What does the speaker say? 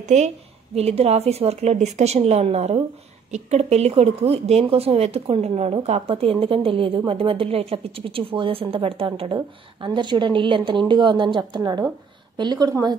అయితే వీళ్ళిద్దరు ఆఫీస్ వర్క్లో డిస్కషన్లో ఉన్నారు. ఇక్కడ పెళ్లి కొడుకు దేనికోసం వెతుక్కుంటున్నాడు, కాకపోతే ఎందుకని తెలియదు. మధ్య మధ్యలో ఇట్లా పిచ్చి పిచ్చి ఫోజెస్ అంతా పెడతా ఉంటాడు. అందరు చూడండి ఇల్లు ఎంత నిండుగా ఉందని చెప్తున్నాడు. పెళ్లి కొడుకు.